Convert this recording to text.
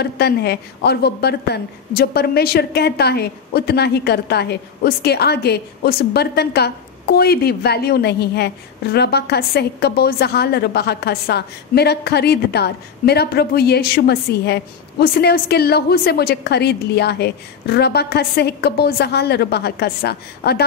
बर्तन है और वो बर्तन जो परमेश्वर कहता है उतना ही करता है, उसके आगे उस बर्तन का कोई भी वैल्यू नहीं है। रबा खसा कबो जहाल रबा खसा। मेरा खरीदार मेरा प्रभु यीशु मसीह है, उसने उसके लहू से मुझे खरीद लिया है। रबा खसे कबो जहाल रबा खसा।